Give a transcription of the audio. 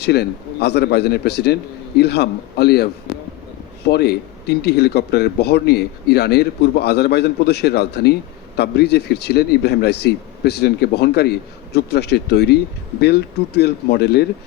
ছিলেন আজারবাইজানের president Ilham Aliyev. পরে তিনটি হেলিকপ্টারের বহর নিয়ে ইরানের পূর্ব আজারবাইজান প্রদেশের রাজধানী তাবরিজে ফিরছিলেন ইব্রাহিম রাইসি। প্রেসিডেন্টকে বহনকারী যুক্তরাষ্ট্রের তৈরি বেল 212 মডেলের